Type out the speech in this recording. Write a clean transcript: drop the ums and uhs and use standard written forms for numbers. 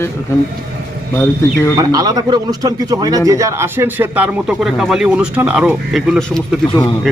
ওখানে বাইরে থেকে। মানে আলাদা করে অনুষ্ঠান কিছু হয় না, যে যার আসেন সে তার মতো করে কাওয়ালি অনুষ্ঠান, আরো এগুলো সমস্ত কিছু।